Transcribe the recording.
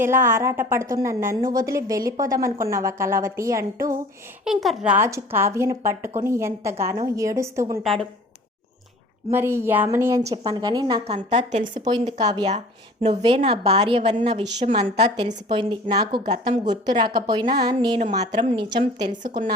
ఇలా ఆరాటపడుతున్న నన్ను వదిలి వెళ్ళిపోదామనుకున్నావా కళావతి అంటూ ఇంకా రాజు కావ్యను పట్టుకుని ఎంతగానో ఏడుస్తూ ఉంటాడు. మరి యామని అని చెప్పాను కానీ నాకంతా తెలిసిపోయింది కావ్య, నువ్వే నా భార్యవన్న విషయం అంతా తెలిసిపోయింది. నాకు గతం గుర్తు రాకపోయినా నేను మాత్రం నిజం తెలుసుకున్నాను.